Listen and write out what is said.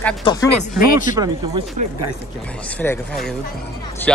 Tá, filma aqui pra mim, que eu vou esfregar isso aqui agora. Esfrega, vai.